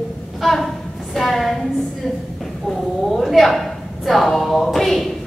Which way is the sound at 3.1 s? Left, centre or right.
Centre.